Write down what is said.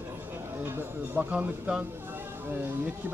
Bakanlıktan yetki.